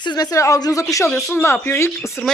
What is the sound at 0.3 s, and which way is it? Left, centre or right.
Speech, left.